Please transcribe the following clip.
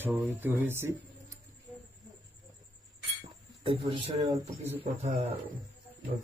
সমবেত হয়েছি। এই পরিসরে অল্প কিছু কথা।